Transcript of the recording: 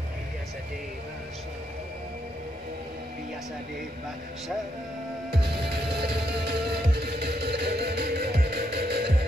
Biasa de basah, biasa de basah.